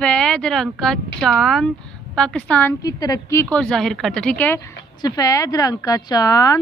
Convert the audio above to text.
सफ़ेद रंग का चांद पाकिस्तान की तरक्की को ज़ाहिर करता है, ठीक है। सफ़ेद रंग का चांद।